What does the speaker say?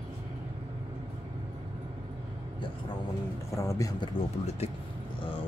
Ya, kurang lebih hampir 20 detik.